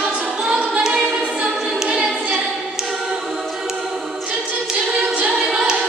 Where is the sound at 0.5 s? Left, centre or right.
Centre.